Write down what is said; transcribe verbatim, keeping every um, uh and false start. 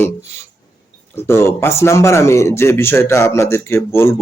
তো পাঁচ নাম্বার আমি যে বিষয়টা আপনাদেরকে বলবো।